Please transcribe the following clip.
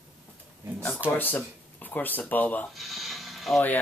Of course the boba. Oh yeah.